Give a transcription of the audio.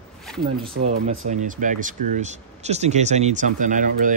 And then just a little miscellaneous bag of screws, just in case I need something. I don't really